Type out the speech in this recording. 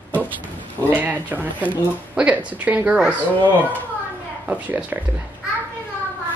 Oh, bad Jonathan. Look at it, it's a train of girls. Oh. Oh, she got distracted.